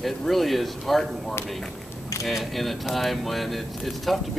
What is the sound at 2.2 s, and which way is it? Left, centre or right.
Speech, centre.